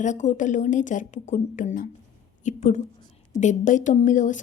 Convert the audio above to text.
ఎర్రకోటలోనే జరుపుకుంటున్నాం. ఇప్పుడు 79వ.